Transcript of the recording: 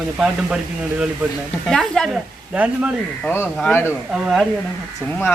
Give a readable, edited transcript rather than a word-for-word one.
கொஞ்சம் பாட்டும் படிப்பீங்கன்னு கேள்விப்பட்டேன். டான்ஸ் ஆடுவேன். டான்ஸ் ஆடுவீங்க? ஓ, ஆடுவோம். அவ ஆடியா? சும்மா.